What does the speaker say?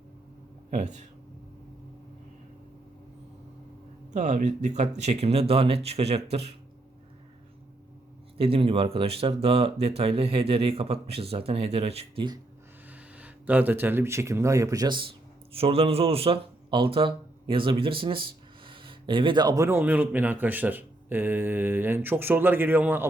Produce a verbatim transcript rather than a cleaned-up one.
Evet. Daha bir dikkatli çekimle daha net çıkacaktır. Dediğim gibi arkadaşlar, daha detaylı H D R'yi kapatmışız zaten. H D R açık değil. Daha detaylı bir çekim daha yapacağız. Sorularınız olursa alta yazabilirsiniz. E, ve de abone olmayı unutmayın arkadaşlar. E, yani çok sorular geliyor ama